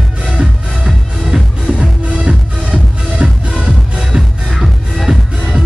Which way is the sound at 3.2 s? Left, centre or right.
Right.